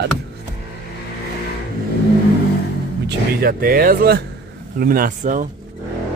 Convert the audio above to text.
Multimídia Tesla, iluminação.